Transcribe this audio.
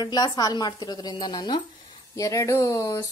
2 glass ಹಾಲು ಮಾಡ್ತಿರೋದ್ರಿಂದ ನಾನು 2